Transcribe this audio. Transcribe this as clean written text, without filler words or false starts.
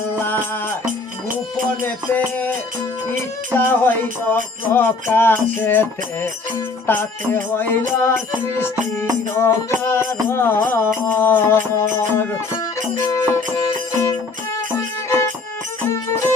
আল্লাহ গোপনেতে ইচ্ছা হইল প্রকাশেতে, তাতে হইল সৃষ্টির কারণ।